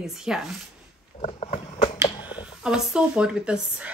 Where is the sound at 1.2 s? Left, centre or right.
Left.